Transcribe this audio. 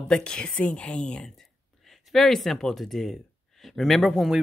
The kissing hand. It's very simple to do. Remember when we